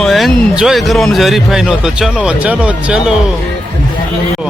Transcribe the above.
Enjoy કરવાનું છે હરીફાઈનો. તો ચલો ચલો ચલો.